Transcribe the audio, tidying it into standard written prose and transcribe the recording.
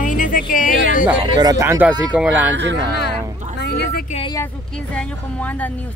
Imagínense que ella... No, pero tanto así como la Anchi, no. Imagínense que ella a sus 15 años como anda, ni